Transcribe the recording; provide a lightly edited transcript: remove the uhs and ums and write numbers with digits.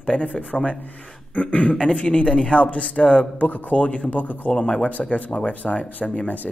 benefit from it. And if you need any help, just book a call. You can book a call on my website. Go to my website, send me a message.